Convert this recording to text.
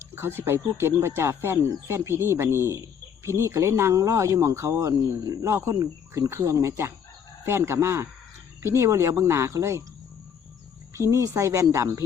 เขาสิไปภูเก็ตบ่จ้าแฟนพี่นี่บัดนี้ พี่นี่ก็เลยนั่งรออยู่หม่องเขารอคนขึ้นเครื่องแหมจ้ะแฟนก็มา พี่นี่บ่เหลียวเบิ่งหน้าเขาเลย พี่นี่ใส่แว่นดำ